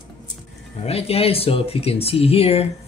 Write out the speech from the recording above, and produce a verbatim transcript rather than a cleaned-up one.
Alright guys, so if you can see here,